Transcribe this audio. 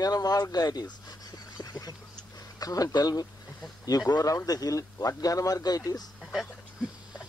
Jnana Marga it is? Come on, tell me. You go round the hill, what Jnana Marga it is?